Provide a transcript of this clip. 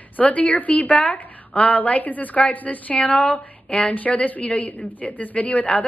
So love to hear feedback. Like and subscribe to this channel and share this video with others.